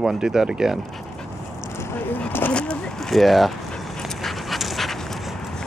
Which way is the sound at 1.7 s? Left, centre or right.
Left.